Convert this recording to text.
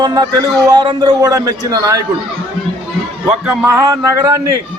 ఉన్న తెలుగు వారందరూ కూడా మెచ్చిన నాయకుడు. ఒక్క మహానగరాన్ని